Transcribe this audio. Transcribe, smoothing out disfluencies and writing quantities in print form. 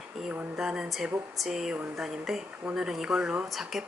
이 원단은 제복지 원단인데 오늘은 이걸로 자켓.